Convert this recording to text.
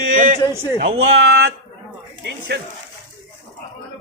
85. 90. 300.